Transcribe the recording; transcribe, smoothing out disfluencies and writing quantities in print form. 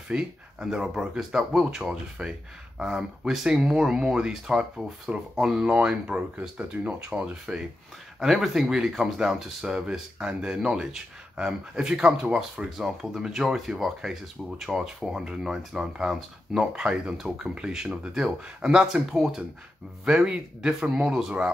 Fee, and there are brokers that will charge a fee. We're seeing more and more of these type of sort of online brokers that do not charge a fee. And everything really comes down to service and their knowledge. If you come to us, for example, the majority of our cases we will charge £499, not paid until completion of the deal. And that's important. Very different models are out.